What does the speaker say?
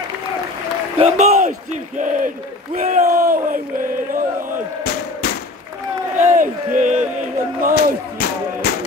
The Marston Kid will always win, alright. This kid is a Marston Kid.